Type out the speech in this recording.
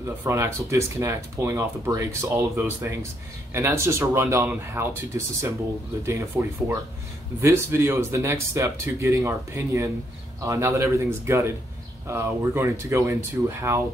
The front axle disconnect, pulling off the brakes, all of those things. And that's just a rundown on how to disassemble the Dana 44. This video is the next step to getting our pinion. Now that everything's gutted, we're going to go into how